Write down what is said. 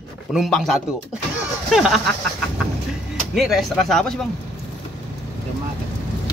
Penumpang satu. Ini rasa apa sih, Bang?